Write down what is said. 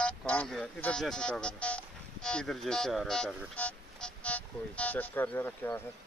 कहाँ गया? इधर जैसे टारगेट, इधर जैसे आ रहा है टारगेट। कोई चेक कर जरा क्या है।